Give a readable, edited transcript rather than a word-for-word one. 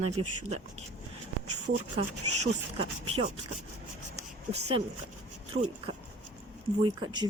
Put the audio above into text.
Najpierw siódemki. Czwórka, szóstka, piątka, ósemka, trójka, dwójka, dziewiątka.